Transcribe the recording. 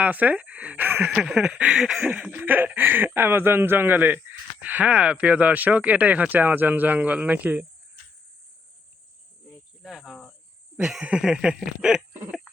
আছে অ্যামাজন জঙ্গলে। হ্যাঁ প্রিয় দর্শক, এটাই হচ্ছে অ্যামাজন জঙ্গল নাকি? হয়।